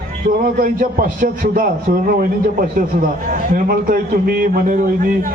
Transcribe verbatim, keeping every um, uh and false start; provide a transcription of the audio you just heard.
सुवर्णाताईंच्या पश्चात सुद्धा, सुवर्ण वहिनींच्या पश्चात सुद्धा, निर्मलताई, तुम्ही, मनेर वहिनी.